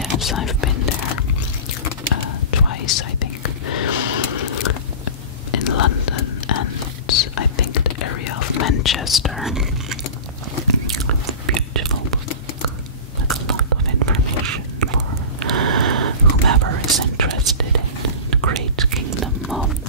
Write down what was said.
Yes, I've been there twice, I think, in London and I think the area of Manchester. Beautiful book with a lot of information for whomever is interested in the great kingdom of.